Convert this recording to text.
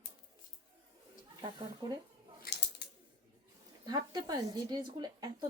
তারপর করে ভাবতে পারেন যে ড্রেসগুলো এত।